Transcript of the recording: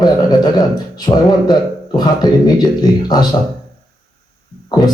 Yan agad-agad. So I want that to happen immediately, ASAP. Kung